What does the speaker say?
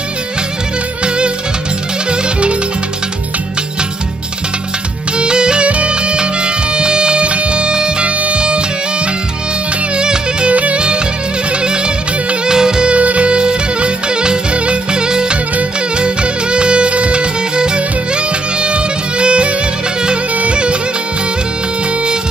(no speech)